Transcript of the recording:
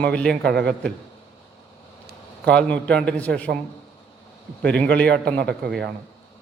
രാമവില്യം കഴകത്തിൽ കാൽ നൂറ്റാണ്ടിന് ശേഷം പെരുങ്കളിയാട്ടം നടക്കുകയാണ്.